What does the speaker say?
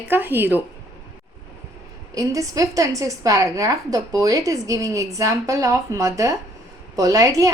A hero. In this fifth and sixth paragraph, the poet is giving example of mother politely.